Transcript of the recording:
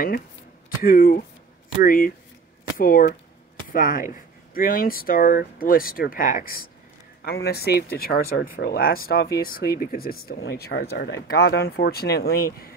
1, 2, 3, 4, 5. Brilliant Star blister packs. I'm going to save the Charizard for last, obviously, because it's the only Charizard I got, unfortunately.